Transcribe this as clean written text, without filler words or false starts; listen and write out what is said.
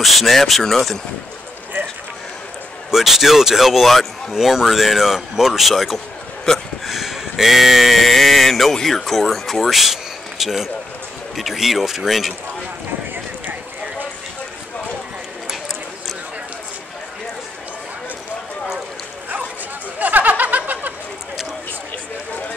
Snaps or nothing. But still, it's a hell of a lot warmer than a motorcycle. And no heater core, of course. So get your heat off your engine.